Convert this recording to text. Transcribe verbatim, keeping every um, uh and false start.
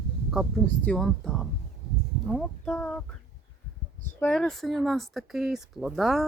Капусті он там. Отак. Вересень у нас такий з плодами.